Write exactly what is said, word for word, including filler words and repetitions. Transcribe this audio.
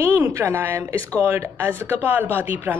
Main pranayam is called as the Kapalbhati pranayam.